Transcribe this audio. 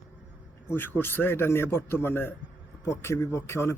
Wish করছে। এটা নিয়ে বর্তমানে পক্ষে বিপক্ষে অনেক।